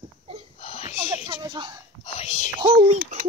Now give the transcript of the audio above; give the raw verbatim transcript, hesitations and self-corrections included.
Oh, he's huge. Oh, he's huge. Holy crap.